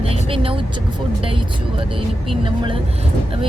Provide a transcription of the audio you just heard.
പിന്നെ ഉച്ചക്ക് ഫുഡ് കഴിച്ചു. അത് കഴിഞ്ഞ് പിന്നെ നമ്മൾ.